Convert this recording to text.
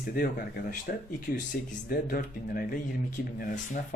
Listede yok arkadaşlar. 208'de 4000 lirayla 22.000 lira arasında.